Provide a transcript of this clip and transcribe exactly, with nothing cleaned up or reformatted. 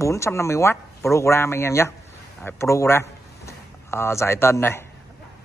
bốn trăm năm mươi oát program anh em nhé. Đấy, program à, giải tần này.